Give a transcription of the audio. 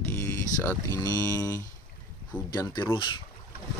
Di saat ini hujan terus.